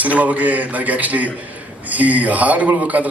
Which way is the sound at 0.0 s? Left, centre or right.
Right.